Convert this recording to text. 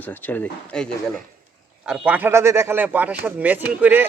ছেড়ে দিই। এই যে গেল। আর পাঁঠাটাতে দেখালাম, পাঁঠার সাথে ম্যাচিং করে।